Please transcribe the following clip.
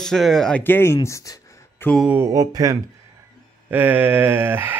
Against to open.